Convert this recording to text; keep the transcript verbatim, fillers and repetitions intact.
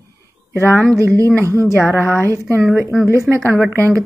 राम दिल्ली नहीं जा रहा है। इसको इंग्लिश में कन्वर्ट करेंगे।